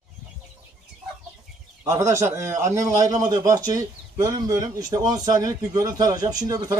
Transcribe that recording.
Arkadaşlar annemin ayrılamadığı bahçeyi bölüm bölüm işte 10 saniyelik bir görüntü alacağım. Şimdi öbür tarafa.